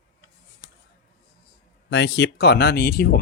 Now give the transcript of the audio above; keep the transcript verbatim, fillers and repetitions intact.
ในคลิปก่อนหน้านี้ที่ผม